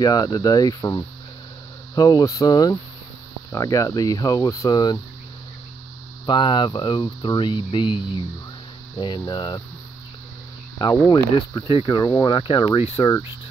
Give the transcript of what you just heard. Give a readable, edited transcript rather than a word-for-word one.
Got today from Holosun. I got the Holosun 503BU, and I wanted this particular one. I kind of researched